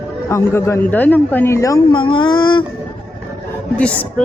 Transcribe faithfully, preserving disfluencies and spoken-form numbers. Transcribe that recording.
Ang gaganda ng kanilang mga display.